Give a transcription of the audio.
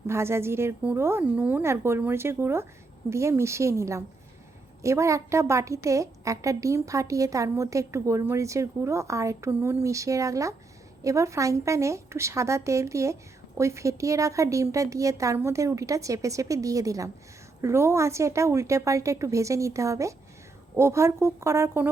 ভাজা জিরের গুঁড়ো, নুন আর গোলমরিচের গুঁড়ো দিয়ে মিশিয়ে নিলাম। এবার একটা বাটিতে একটা ডিম ফাটিয়ে তার মধ্যে একটু গোলমরিচের গুঁড়ো আর একটু নুন মিশিয়ে রাখলাম। এবার ফ্রাইং প্যানে একটু সাদা তেল দিয়ে ওই ফেটিয়ে রাখা ডিমটা দিয়ে তার মধ্যে রুটিটা চেপে চেপে দিয়ে দিলাম। লো আঁচে এটা উল্টে পাল্টে একটু ভেজে নিতে হবে। ওভার কুক করার কোনো